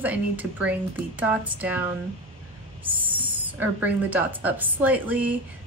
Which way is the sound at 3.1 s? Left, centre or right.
Centre.